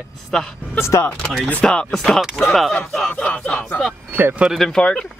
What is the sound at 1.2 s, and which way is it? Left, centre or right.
Speech, centre.